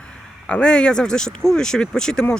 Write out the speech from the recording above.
Але я завжди шуткую, що відпочити можна.